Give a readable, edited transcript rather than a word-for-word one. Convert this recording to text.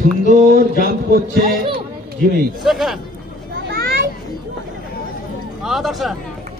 সুন্দর জাম্প করছে Jimmy. Second. Adarshan.